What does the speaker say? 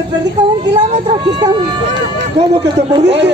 Perdí como un kilómetro, aquí estamos. ¿Cómo que te perdiste?